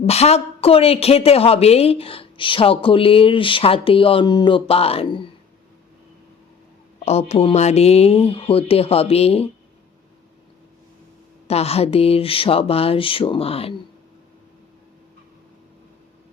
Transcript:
ভাগ করে খেতে হবে সকলের সাথে অন্নপান। অপমানে হতে হবে তাহাদের সবার সমান।